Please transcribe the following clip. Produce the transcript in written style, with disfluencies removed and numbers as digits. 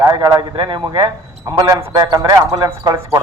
ಗಾಯಗಳಾಗಿದ್ರೆ ನಿಮಗೆ ಆಂಬುಲೆನ್ಸ್ ಬೇಕಂದ್ರೆ ಆಂಬುಲೆನ್ಸ್ ಕಳಿಸ್ಕೊಡ್ತಾರೆ.